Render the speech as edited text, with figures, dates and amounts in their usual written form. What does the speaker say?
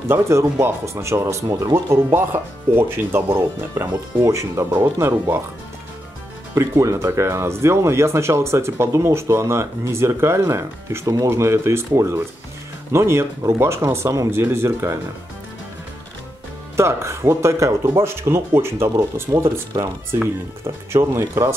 Давайте рубаху сначала рассмотрим. Вот рубаха очень добротная, прям вот очень добротная рубаха. Прикольно такая она сделана. Я сначала, кстати, подумал, что она не зеркальная и что можно это использовать. Но нет, рубашка на самом деле зеркальная. Так, вот такая вот рубашечка, ну очень добротно смотрится, прям цивильненько так. Черный, красный.